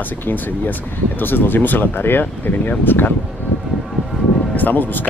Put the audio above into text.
Hace 15 días. Entonces nos dimos a la tarea de venir a buscarlo. Estamos buscando.